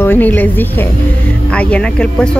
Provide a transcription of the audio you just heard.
Y les dije, allá en aquel puesto.